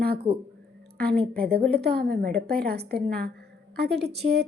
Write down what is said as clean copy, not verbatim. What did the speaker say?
నాకు అని పెదవులతో ఆమె మెడపై రాస్తున్న అతడి.